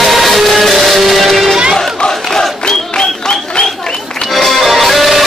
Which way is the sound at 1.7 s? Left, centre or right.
Left.